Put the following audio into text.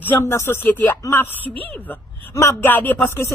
Dyanm nan sosyete a. M ap swiv, m ap gade paske se.